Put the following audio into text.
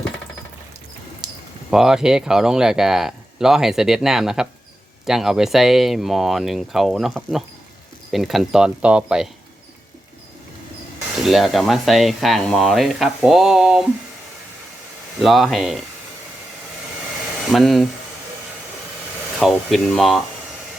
พอเทข้าวลงแล้วก็รอให้สะเด็ดน้ำนะครับ จั่งเอาไปใส่หม้อนึ่งข้าวเนาะครับเนาะ เป็นขั้นตอนต่อไป เสร็จแล้วก็มาใส่ข้างหม้อเลยครับผม รอให้มันข้าวขึ้นหม้อ